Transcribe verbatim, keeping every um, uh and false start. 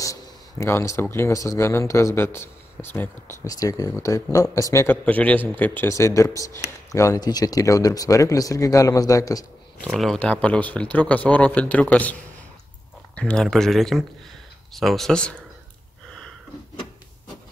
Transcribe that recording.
Gal nestebuklingas tas gamintojas, bet esmė, kad vis tiek jeigu taip. Nu, esmė, kad pažiūrėsim, kaip čia jisai dirbs. Gal netyčia tyliau dirbs variklis, irgi galimas daiktas. Toliau tepaliaus filtriukas, oro filtriukas. Na ir pažiūrėkim. Sausas.